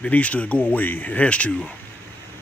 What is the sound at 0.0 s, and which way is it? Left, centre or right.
Speech, left.